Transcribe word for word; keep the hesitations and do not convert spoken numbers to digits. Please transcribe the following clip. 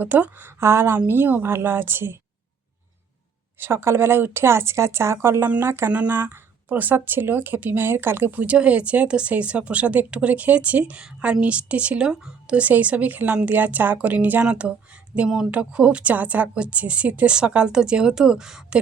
তো আর আমিও ভালো আছি। সকালবেলায় উঠে আজকে আর চা করলাম না, কেননা প্রসাদ ছিল খেপি মায়ের, কালকে পুজো হয়েছে, তো সেই সব প্রসাদ একটু করে খেয়েছি আর মিষ্টি ছিল, তো সেই সবই খেলাম, দিয়ে আর চা করিনি জানো তো। দিয়ে মনটা খুব চা চা করছে, শীতের সকাল তো যেহেতু, তো।